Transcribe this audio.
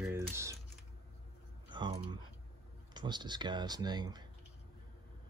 Is, what's this guy's name?